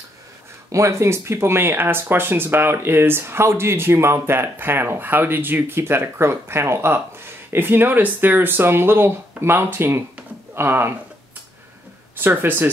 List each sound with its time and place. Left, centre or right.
0.7 s speech: right
12.2 s speech: right